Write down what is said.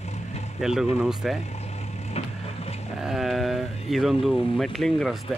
ಎಲ್ರಿಗೂ ನಮಸ್ತೆ. ಇದೊಂದು ಮೆಟ್ಲಿಂಗ್ ರಸ್ತೆ.